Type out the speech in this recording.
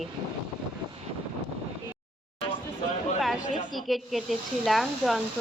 পাশে টিকিট কেটেছিলাম। যন্ত্র।